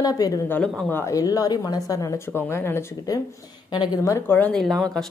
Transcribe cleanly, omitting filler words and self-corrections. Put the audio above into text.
பேர் இருந்தாலும் அவங்க எல்லாரையும் மனசாக நினச்சிக்கோங்க. நினச்சிக்கிட்டு எனக்கு இது மாதிரி குழந்தை இல்லாமல்